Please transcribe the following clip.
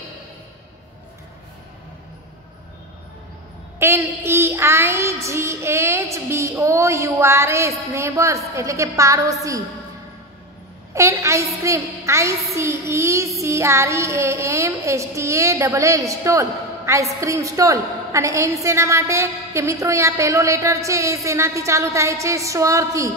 NEIGHBOURS, neighbours એટલે કે પાડોશી. An ice cream, ICECREAM STALL, stall, ice cream stall. અને N શેના માટે? કે મિત્રો, અહીંયા પહેલો લેટર છે એ શેનાથી ચાલુ થાય છે? સ્વરથી.